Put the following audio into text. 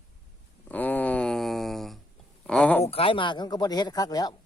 อ๋อ อ๋อ ปลูกขายหมากมันก็บ่ได้เฮ็ดคักแล้ว